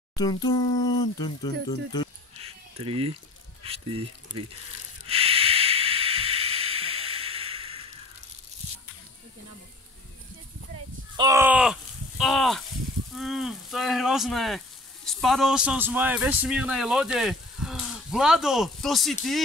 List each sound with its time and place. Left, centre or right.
0.1 s speech: centre
2.4 s a sound: centre
3.6 s speech: centre
5.0 s hiss: centre
11.1 s a sound: centre
13.1 s a man's voice: centre